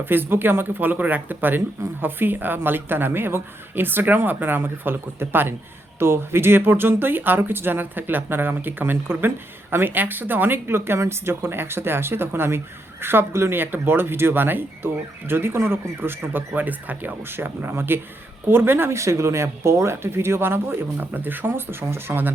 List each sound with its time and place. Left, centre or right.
0.0 s speech: right